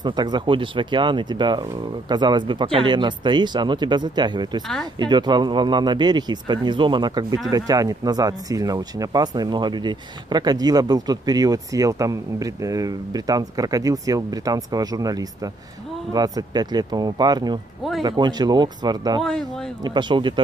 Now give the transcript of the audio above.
Так заходишь в океан, и тебя, казалось бы, по колено стоишь, оно тебя затягивает. То есть идет волна на берег, и из-под низом она как бы тебя тянет назад сильно, очень опасно, и много людей. Крокодила был в тот период, съел там, крокодил съел британского журналиста. 25 лет, по-моему, парню. Ой, закончил Оксфорд, да. Ой, ой, ой. И пошел где-то.